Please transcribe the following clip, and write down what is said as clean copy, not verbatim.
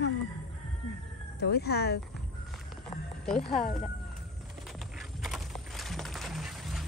Tuổi thơ. Tuổi thơ đó.